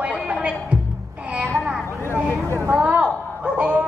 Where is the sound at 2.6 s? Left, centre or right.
Centre.